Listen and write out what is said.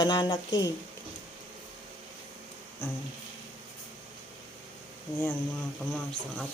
Banana cake. Ayan mga kamars, ang ating